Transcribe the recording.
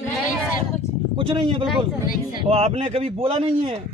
कुछ नहीं है बिल्कुल। और आपने कभी बोला नहीं है?